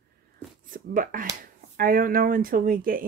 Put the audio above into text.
But I don't know until we get